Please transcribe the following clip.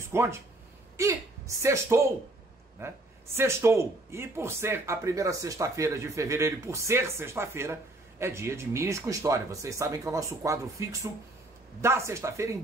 Visconde. E sextou, né? Sextou. E por ser a primeira sexta-feira de fevereiro e por ser sexta-feira, é dia de Minis com História. Vocês sabem que é o nosso quadro fixo da sexta-feira em